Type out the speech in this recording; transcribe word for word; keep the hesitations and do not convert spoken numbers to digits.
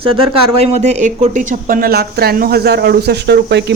सदर कारवाईमध्ये एक कोटी छप्पन्न लाख त्र्याण्णव हजार अडुसष्ट रुपये.